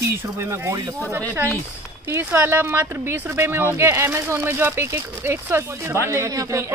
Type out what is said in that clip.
30 रुपए में गोल्ड रुपए पीस। 30 वाला मात्र 20 रुपए में हो गया। अमेज़न में जो आप एक एक 180 रुपए में। कितनी।